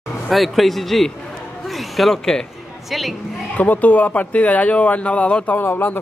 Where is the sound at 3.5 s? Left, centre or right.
Left.